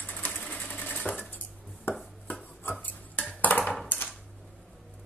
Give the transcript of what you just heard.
(no speech)